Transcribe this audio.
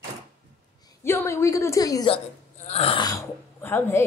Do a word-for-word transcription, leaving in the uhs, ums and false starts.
Yo, man, we gonna tell you something. How hey.